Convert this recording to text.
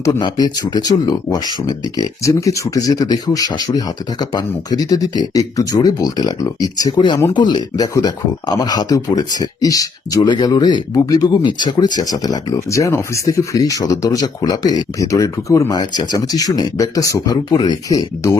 না পেয়ে ছুটে চলল ওয়াশরুমের দিকে। জেমিকে ছুটে যেতে দেখেও শাশুড়ি হাতে থাকা পান মুখে দিতে দিতে একটু জোরে বলতে লাগলো, ইচ্ছে করে এমন করলে? দেখো দেখো, আমার হাতেও পড়েছে, ইস জ্বলে গেল রে। বুবলি বেগম ইচ্ছা করে চেঁচাতে লাগলো। জায়ান অফিস থেকে ফিরেই সদর দরজা খোলা পেয়ে ভেতরে ঢুকে ওর মায়ের চেঁচামেচি শুনে ব্যাগটা সোফার উপর রেখে দৌড়ে।